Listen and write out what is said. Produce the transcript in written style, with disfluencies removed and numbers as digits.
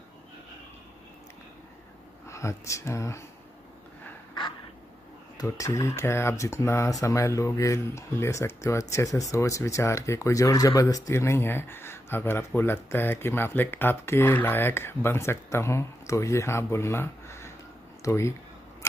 अच्छा, तो ठीक है, आप जितना समय लोगे ले सकते हो, अच्छे से सोच विचार के, कोई ज़ोर ज़बरदस्ती नहीं है। अगर आपको लगता है कि मैं आपके लायक बन सकता हूँ तो ये हाँ बोलना, तो ही।